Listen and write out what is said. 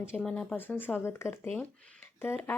मनापासून स्वागत करते. तर.